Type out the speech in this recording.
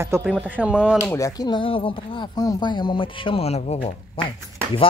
A tua prima tá chamando, mulher. Aqui não, vamos pra lá, vamos, vai. A mamãe tá chamando, a vovó. Vai. E vai.